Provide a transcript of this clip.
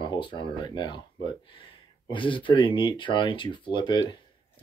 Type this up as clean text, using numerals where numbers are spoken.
My holster on it right now, but this is pretty neat trying to flip it.